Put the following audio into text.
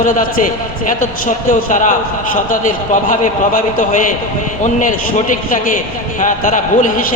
যাচ্ছে, এত সত্ত্বেও তারা স্বজাতির প্রভাবে প্রভাবিত হয়ে অন্যের সঠিকটাকে তারা ভুল হিসেবে।